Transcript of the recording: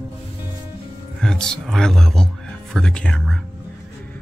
That's eye level for the camera.